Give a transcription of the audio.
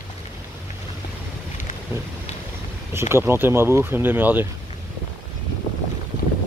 J'ai qu'à planter ma bouffe et me démerder.